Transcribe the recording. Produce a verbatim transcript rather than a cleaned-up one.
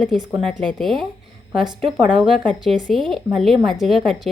తీసుకున్నట్లయితే ఫస్ట్ పొడవుగా కట్ చేసి మళ్ళీ మధ్యగా కట్ చేసి.